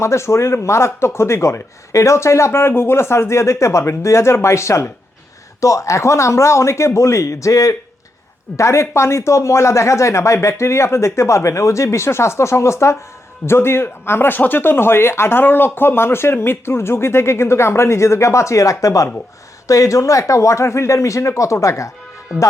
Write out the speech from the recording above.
আমাদের শরীর মারাত্মক ক্ষতি করে। এটাও চাইলে আপনারা গুগলে সার্চ দিয়ে দেখতে পারবেন 2022 সালে। তো এখন আমরা অনেকে বলি যে ডাইরেক্ট পানি তো ময়লা দেখা যায় না, ভাই ব্যাকটেরিয়া আপনি দেখতে পারবেন। ওই যে বিশ্ব স্বাস্থ্য সংস্থা, যদি আমরা সচেতন হই, 18 লক্ষ মানুষের মৃত্যুর ঝুঁকি থেকে কিন্তু আমরা নিজেদেরকে বাঁচিয়ে রাখতে পারবো। তো এই জন্য একটা ওয়াটার ফিল্টার মেশিনে কত টাকা দাম?